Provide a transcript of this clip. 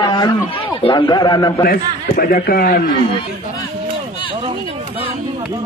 Pelanggaran Nampanes kebanyakan.